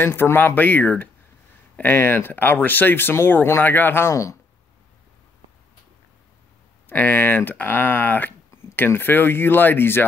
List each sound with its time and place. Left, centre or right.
0.0 s speech: left
6.9 s speech: left